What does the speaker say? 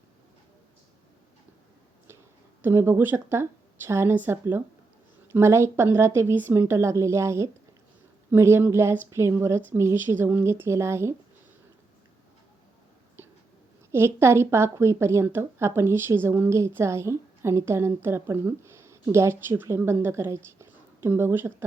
तुम्ही बघू शकता छान असं आपलं, मला एक 15 ते 20 मिनटं लागलेले आहेत. मीडियम गॅस फ्लेमवरच मी हे शिजवून घेतलेलं आहे. एक तारी पाक होईपर्यंत आपण हे शिजवून घ्यायचं आहे आणि त्यानंतर आपण ही गॅसची फ्लेम बंद करायची. तुम्ही बघू शकता.